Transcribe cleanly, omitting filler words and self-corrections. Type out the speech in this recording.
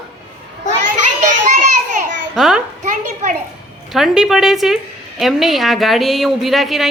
હા? ઠંડી પડે. ઠંડી પડે છે? એમ નહીં, આ ગાડી અહીંયા ઊભી રાખીને.